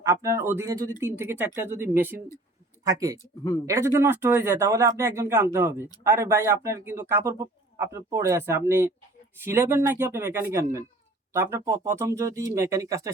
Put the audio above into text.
আপনার অধীনে যদি 3 থেকে 4টা যদি মেশিন থাকে, এটা যদি নষ্ট হয়ে যায় তাহলে আপনি একজনকে আনতে হবে। আরে ভাই, আপনার কিন্তু কাপড় আপনার পড়ে আছে, আপনি সিলাবেন নাকি আপনি মেকানিক আনবেন? তো আপনার প্রথম যদি মেকানিক কাজটা।